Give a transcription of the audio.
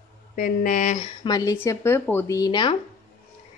പിന്നെ മല്ലിച്ചപ്പ്, പുതിന.